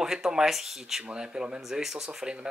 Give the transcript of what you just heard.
Retomar esse ritmo, né? Pelo menos eu estou sofrendo.